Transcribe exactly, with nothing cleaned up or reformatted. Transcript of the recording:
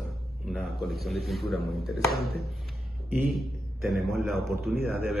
Una colección de pintura muy interesante y tenemos la oportunidad de ver.